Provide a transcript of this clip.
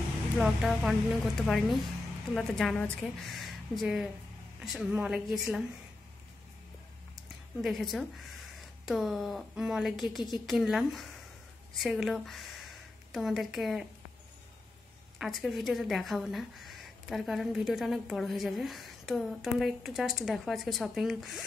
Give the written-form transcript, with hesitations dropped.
ব্লগটা কন্টিনিউ করতে পারিনি, তোমরা তো জানো আজকে যে মলে গিয়েছিলাম, দেখেছো। তো মলে গিয়ে কী কী কিনলাম সেগুলো তোমাদেরকে আজকের ভিডিওতে দেখাবো না, তার কারণ ভিডিওটা অনেক বড় হয়ে যাবে। তো তোমরা একটু জাস্ট দেখো আজকে শপিং।